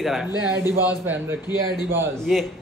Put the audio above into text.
ले एडिबाज पहन रखी है, एडिबाज। ये।